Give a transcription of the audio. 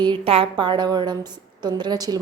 Tap పాడవడం, తొందరగా.